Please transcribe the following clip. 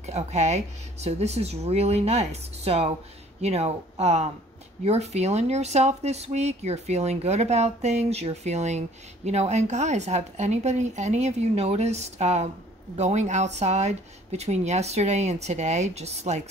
Okay, so this is really nice. So, you know, you're feeling yourself this week. You're feeling good about things. You're feeling, you know, and guys, have anybody, any of you noticed going outside between yesterday and today, just like